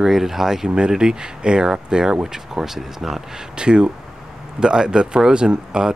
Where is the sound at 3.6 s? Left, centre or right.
Right.